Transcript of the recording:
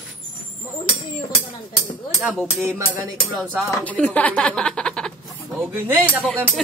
Mauli niyo ko tanan kanigod. Na problema gani ko lang saan ko ni pag-uli. Mao gini dako kay.